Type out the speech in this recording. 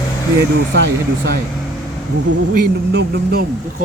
นี่ให้ดูไส้ให้ดูไส้โอ้ยนุ่มๆนุ่มๆทุกคน